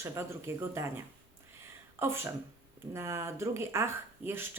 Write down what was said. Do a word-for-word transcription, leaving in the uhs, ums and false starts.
Trzeba drugiego dania. Owszem, na drugi ach jeszcze.